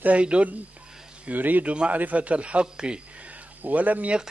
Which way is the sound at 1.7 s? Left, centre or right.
Right.